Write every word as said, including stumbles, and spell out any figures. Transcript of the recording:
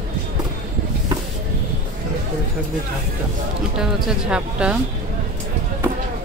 তারপরে থাকবে ঝাপটা। এটা হচ্ছে ঝাপটা।